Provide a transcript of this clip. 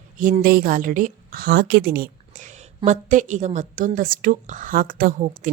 ಹಿಂದೆ ಈಗ ಆಲ್ರೆಡಿ ಹಾಕಿದ್ದೀನಿ, ಮತ್ತು ಈಗ ಮತ್ತೊಂದಷ್ಟು ಹಾಕ್ತಾ ಹೋಗ್ತೀನಿ.